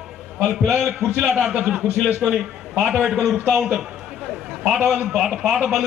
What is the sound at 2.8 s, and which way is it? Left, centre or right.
Speech, centre.